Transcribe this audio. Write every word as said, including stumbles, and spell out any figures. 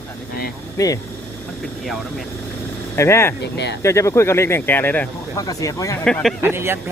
นี่ มันเป็นเอวนะแม่ ไอ้แพ้ เด็กแน่ เจ้าจะไปคุยกับเล็กเลี้ยงแกะเลยเด้อ พ่อเกษตรว่ายังไง อันนี้เรียน